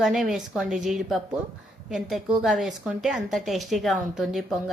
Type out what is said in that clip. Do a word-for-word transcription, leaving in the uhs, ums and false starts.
వేసుకోండి జీడిపప్పు. ఎంత ఎక్కువగా వేసుకుంటే అంత టేస్టీగా ఉంటుంది పొంగల్.